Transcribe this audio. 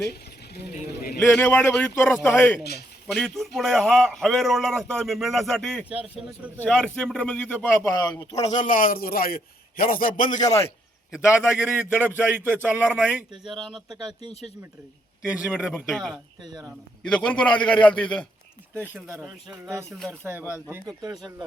लेणेवाडे इथं रस्ता आहे, पण इथून पुढे हा हवे रोडला रस्ता मिळण्यासाठी 400 मीटर. 400 मीटर म्हणजे इथे थोडासा ह्या रस्ता बंद केलाय. हे दादागिरी दडपशाही इथं चालणार नाही. त्याच्या रानात तर काय 300च मीटर आहे. 300 मीटर फक्त इथं. हा, त्याच्या रानात. इथं कोण कोण अधिकारी आलते इथं? तहसीलदार साहेब आलते.